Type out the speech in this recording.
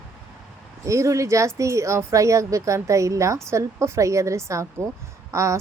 ಈರುಳ್ಳಿ ಜಾಸ್ತಿ ಫ್ರೈ ಆಗಬೇಕಂತ ಇಲ್ಲ, ಸ್ವಲ್ಪ ಫ್ರೈ ಆದರೆ ಸಾಕು.